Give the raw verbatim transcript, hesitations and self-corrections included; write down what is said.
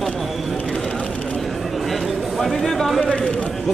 पंडित जी सामने देखिए।